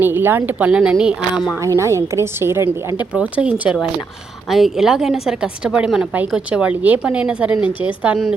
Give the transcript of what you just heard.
ఇలాంటి పనులనని ఆయన ఎంకరేజ్ చేయరండి, అంటే ప్రోత్సహించరు ఆయన. ఎలాగైనా సరే కష్టపడి మన పైకి వచ్చేవాళ్ళు ఏ పనైనా సరే నేను చేస్తానని.